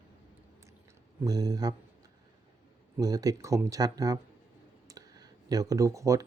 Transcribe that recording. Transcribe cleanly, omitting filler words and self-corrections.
มือครับ มือติดคมชัดนะครับ เดี๋ยวก็ดูโค้ด